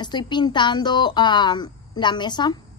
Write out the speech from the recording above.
Estoy pintando la mesa.